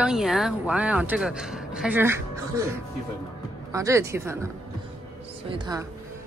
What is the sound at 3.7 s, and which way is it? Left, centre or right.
A woman's voice, centre.